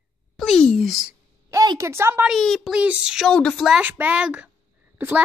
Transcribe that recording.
Please. Hey, can somebody please show the flashback? The